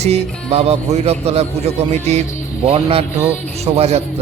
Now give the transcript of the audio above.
বাবা ভৈরবতলা পুজো কমিটির বর্ণাঢ্য শোভাযাত্রা।